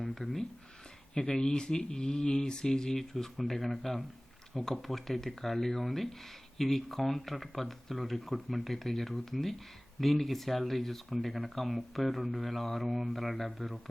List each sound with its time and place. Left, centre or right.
0.0 s speech: centre
1.1 s speech: centre